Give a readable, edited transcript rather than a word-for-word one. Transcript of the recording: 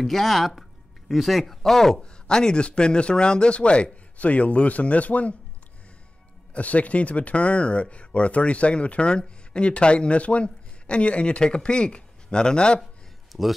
Gap, and you say, oh, I need to spin this around this way. So you loosen this one a 16th of a turn or a 32nd of a turn, and you tighten this one, and you take a peek. Not enough? Loosen.